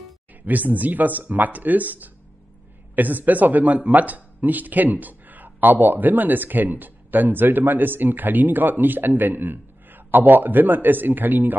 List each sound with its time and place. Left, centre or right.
0.4 s speech: right